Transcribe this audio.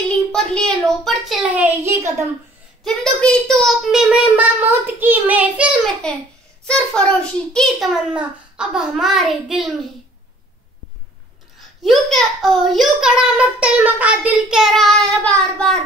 पर लिए लो पर चल है ये कदम। जिंदगी तो अपनी महिमा मौत की महफिल में है, सरफरोशी की तमन्ना अब हमारे दिल में है। यूं कड़ा मक्तल मका दिल कह रहा है बार बार।